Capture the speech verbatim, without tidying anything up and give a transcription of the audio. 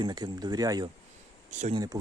Яким довіряю. Сьогодні не.